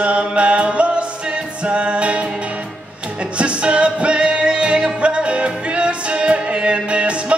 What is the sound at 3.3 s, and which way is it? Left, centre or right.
Music, right.